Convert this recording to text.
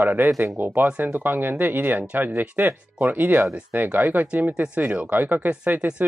から 0.5% 還元でイデアにチャージできて、このイデアはですね、外貨事務手数料、外貨決済手数